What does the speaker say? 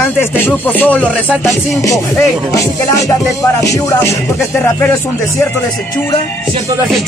De este grupo solo resaltan 5, ey, así que lárgate para Piura, porque este rapero es un desierto de hechura. Desierto de.